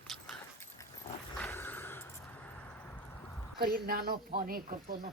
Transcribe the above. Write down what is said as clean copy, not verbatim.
કરી નાનો ફોન એ કરતો.